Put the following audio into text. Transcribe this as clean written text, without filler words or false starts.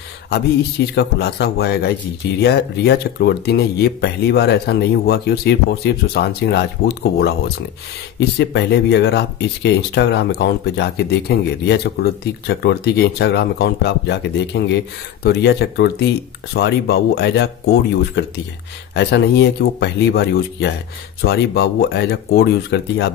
अभी इस चीज़ का खुलासा हुआ है गाइस, रिया चक्रवर्ती ने ये पहली बार ऐसा नहीं हुआ कि वो सिर्फ और सिर्फ सुशांत सिंह राजपूत को बोला हो उसने। इससे पहले भी अगर आप इसके इंस्टाग्राम अकाउंट पे जाके देखेंगे, रिया चक्रवर्ती के इंस्टाग्राम अकाउंट पे आप जाके देखेंगे तो रिया चक्रवर्ती sorry Babu as a code use करती है। ऐसा नहीं है कि वो पहली बार यूज किया है, sorry Babu as a code use करती है। आप।